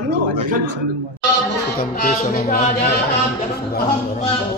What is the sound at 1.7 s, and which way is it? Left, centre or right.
Speech, left.